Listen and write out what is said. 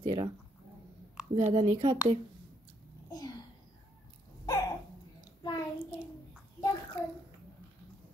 तेरा ज़्यादा नहीं खाते।